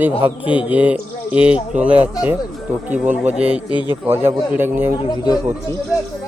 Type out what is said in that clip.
ভাবছি যে এ চলে যাচ্ছে, তো কি বলবো যে এই যে প্রজাপতিটাকে নিয়ে আমি যে ভিডিও করছি।